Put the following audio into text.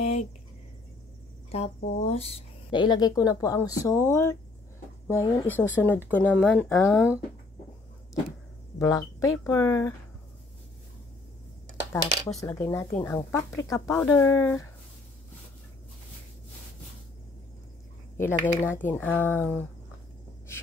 Tapos, nailagay ko na po ang salt. Ngayon, isusunod ko naman ang black pepper. Tapos, lagay natin ang paprika powder. Ilagay natin ang